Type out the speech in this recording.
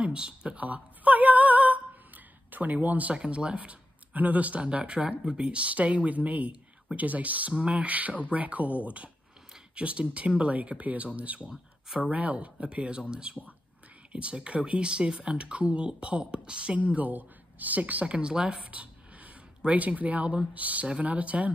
That are fire! 21 seconds left. Another standout track would be Stay With Me, which is a smash record. Justin Timberlake appears on this one. Pharrell appears on this one. It's a cohesive and cool pop single. 6 seconds left. Rating for the album, 7 out of 10.